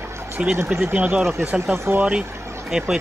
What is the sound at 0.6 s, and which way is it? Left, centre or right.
Speech, right.